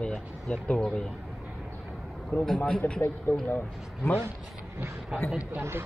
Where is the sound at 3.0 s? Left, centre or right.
Left.